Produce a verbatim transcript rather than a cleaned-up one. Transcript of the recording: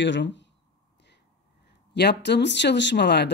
Yaptığımız çalışmalarda.